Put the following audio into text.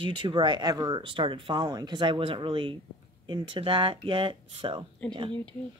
YouTuber I ever started following because I wasn't really into that yet. So into YouTube.